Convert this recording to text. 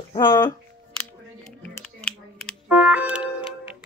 Huh? But I didn't understand why you didn't do something to stop how you.